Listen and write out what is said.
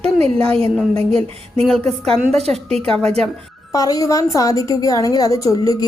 കിട്ടുന്നില്ല എന്നുണ്ടെങ്കിൽ നിങ്ങൾക്ക് സ്കന്ദഷഷ്ഠി കവചം പറയുവാൻ സാധിക്കുകയാണെങ്കിൽ അത് ചൊല്ലുകയോ.